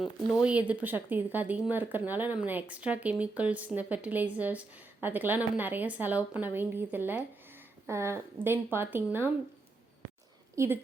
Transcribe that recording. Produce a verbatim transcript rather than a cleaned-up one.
நோய் எதிர்ப்பு சக்தி இதுக்கு அதிகமாக இருக்கிறனால நம்ம எக்ஸ்ட்ரா கெமிக்கல்ஸ், இந்த ஃபெர்டிலைசர்ஸ் அதுக்கெல்லாம் நம்ம நிறைய செலவு பண்ண வேண்டியதில்லை. தென் பார்த்திங்கன்னா இதுக்கு.